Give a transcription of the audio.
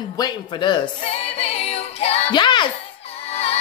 Waiting for this. Yes!